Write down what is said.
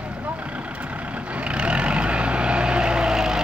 (no speech)